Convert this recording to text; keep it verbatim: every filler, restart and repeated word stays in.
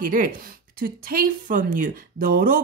To take from you. 너로.